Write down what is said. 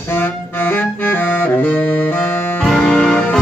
(no speech)